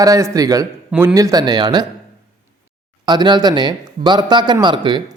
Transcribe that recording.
സ്ത്രീകൾ മുന്നിൽ തന്നെയാണ്. അതിനാൽ തന്നെ ഭർത്താക്കന്മാർക്ക്